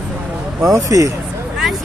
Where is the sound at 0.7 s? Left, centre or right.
Right.